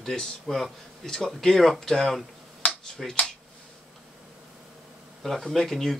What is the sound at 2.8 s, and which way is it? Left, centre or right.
Finger snapping, centre.